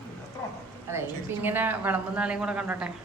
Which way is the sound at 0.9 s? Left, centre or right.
Centre.